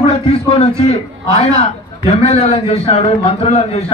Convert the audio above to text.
కూడా తీసుకొని వచ్చి ఆయన ఎమ్మెల్యేలను చేసినాడు, మంత్రులను చేసినాడు.